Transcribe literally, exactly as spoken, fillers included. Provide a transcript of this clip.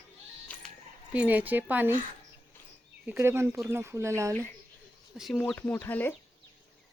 पिण्याचे पाणी. इकडे पण पूर्ण फुलं लावले, अशी मोठमोठाले.